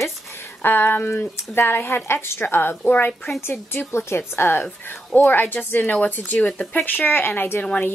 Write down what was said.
That I had extra of, or I printed duplicates of, or I just didn't know what to do with the picture and I didn't want to